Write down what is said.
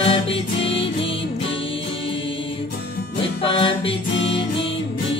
Победили мир, мы победили мир.